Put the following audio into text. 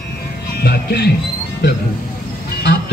बात क्या है प्रभु? आप।